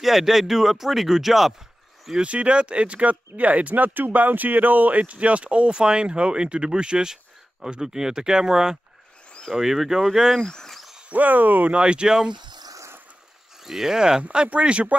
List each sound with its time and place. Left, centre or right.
0.0 s speech: centre
2.1 s speech: right; by 10.4 s centre
10.4 s speech: centre
11.1 s speech: right
11.7 s speech: centre
13.7 s speech: centre
14.2 s speech: right